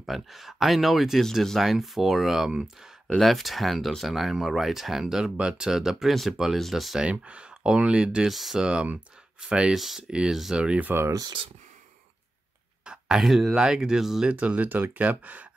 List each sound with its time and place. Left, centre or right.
0.0 s speech: centre
7.0 s speech: right
8.3 s speech: centre
8.5 s speech: centre
9.8 s speech: centre
10.0 s speech: centre
12.8 s a sound: centre
13.2 s speech: centre
13.6 s speech: centre
14.2 s speech: right